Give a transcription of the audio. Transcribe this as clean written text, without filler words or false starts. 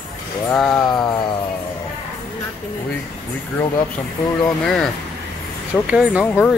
Wow. We grilled up some food on there. It's okay, no hurry.